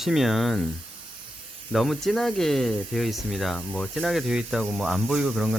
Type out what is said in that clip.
보시면 너무 진하게 되어 있습니다. 뭐 진하게 되어 있다고 뭐 안 보이고 그런 건.